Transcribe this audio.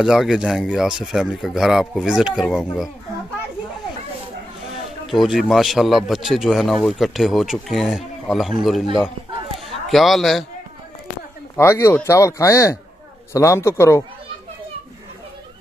आज आगे जाएंगे, आसिफ फैमिली का घर आपको विज़िट करवाऊंगा। तो जी माशाल्लाह बच्चे जो है ना वो इकट्ठे हो चुके हैं अल्हम्दुलिल्लाह। क्या हाल है? आ गए हो? चावल खाए हैं? सलाम तो करो।